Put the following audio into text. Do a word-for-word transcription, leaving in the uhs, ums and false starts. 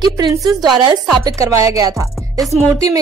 की प्रिंसेस द्वारा स्थापित करवाया गया था। इस मूर्ति में।